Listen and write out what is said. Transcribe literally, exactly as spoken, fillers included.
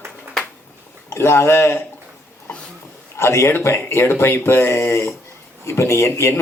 இல்லை, அதை அது எடுப்பேன் எடுப்பேன். இப்போ இப்போ நீ என்.